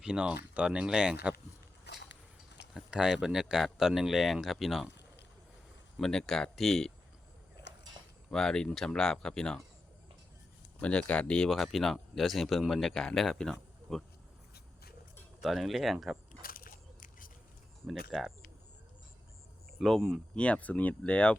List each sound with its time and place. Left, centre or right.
0.0 s speech: centre
2.7 s speech: centre
6.0 s speech: centre
8.3 s speech: centre
10.8 s speech: centre
11.4 s speech: centre
15.4 s speech: centre
17.8 s speech: centre
19.8 s speech: centre
20.3 s speech: centre